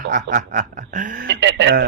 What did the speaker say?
เอ